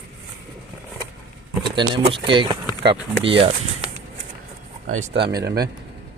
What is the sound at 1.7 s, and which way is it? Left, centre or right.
Speech, right.